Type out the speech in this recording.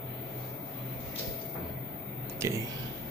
Oke.